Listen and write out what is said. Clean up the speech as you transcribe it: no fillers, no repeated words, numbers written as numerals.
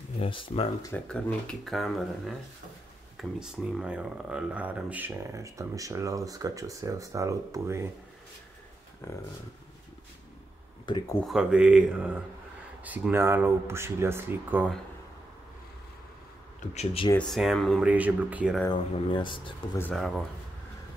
Jaz imam tle kar nekaj kamer, ne, ki mi snimajo, alarm še, tam je še lovska, če vse ostalo odpove. Prek UHV signalov pošilja sliko. Tudi če GSM omrežje blokirajo, imam jaz povezavo.